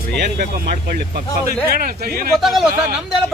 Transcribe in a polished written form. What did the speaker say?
ಏನ್ ಬೇಕೋ ಮಾಡ್ಕೊಳ್ಳಿ ಪಕ್ಕ. ನಿಮ್ಗೆ ಗೊತ್ತಾಗಲ್ವಾ ಸರ್? ನಮ್ದೆಲ್ಲ.